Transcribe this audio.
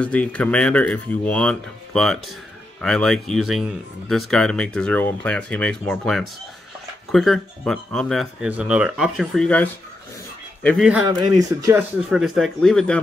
The commander if you want, but I like using this guy to make the 0/1 plants. He makes more plants quicker, but Omnath is another option for you guys. If you have any suggestions for this deck, leave it down.